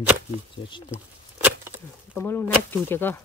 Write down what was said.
Có mỗi lúc nát chú cho con.